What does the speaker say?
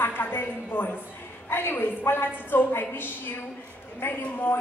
Academic boys. Anyways, Bolatito, I wish you many more.